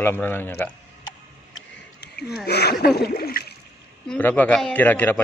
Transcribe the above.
Kolam renangnya, Kak? Berapa, Kak, kira-kira?